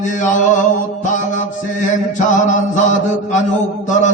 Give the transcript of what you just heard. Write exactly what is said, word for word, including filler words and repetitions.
아오타각세행찬한사득 안욕따라.